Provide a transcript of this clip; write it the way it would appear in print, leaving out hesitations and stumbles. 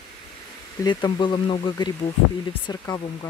Летом было много грибов, или в 40-м году.